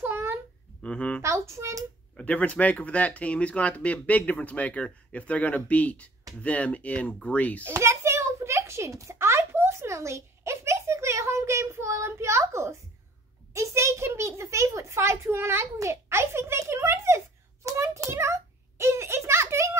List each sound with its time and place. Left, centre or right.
0.0 s babbling: right
0.8 s speech: centre
1.2 s a child's voice: right
2.1 s speech: centre
7.7 s a sound: right
13.5 s a child's voice: right
17.6 s a sound: right